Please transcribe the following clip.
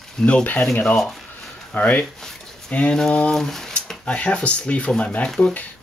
No padding at all. All right, and I have a sleeve for my MacBook.